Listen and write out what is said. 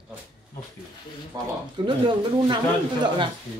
نص كيلو مع بعض. Cái nước đường nó đun nóng nó rợ là.